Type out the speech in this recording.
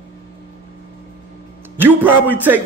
You probably take